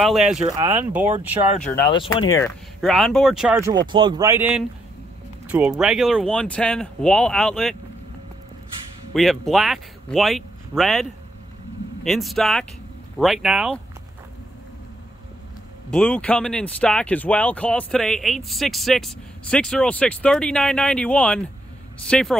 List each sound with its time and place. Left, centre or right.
0.0 s speech: centre
0.4 s speech: centre
1.9 s speech: centre
2.8 s speech: centre
9.1 s speech: centre
15.9 s speech: centre